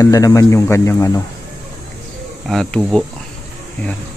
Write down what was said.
Ganda naman yung kanyang tubo. Ayan.